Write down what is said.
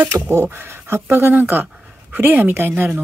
っとこう、葉っぱがなんかフレアみたいになるの。